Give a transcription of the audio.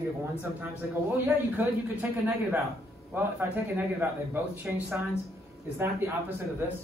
1 sometimes. They go, well, yeah, you could. You could take a negative out. Well, if I take a negative out, they both change signs. Is that the opposite of this?